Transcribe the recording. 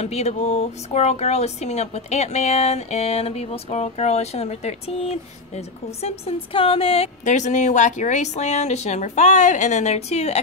Unbeatable Squirrel Girl is teaming up with Ant-Man in Unbeatable Squirrel Girl issue number 13. There's a cool Simpsons comic. There's a new Wacky Raceland issue number 5, and then there are two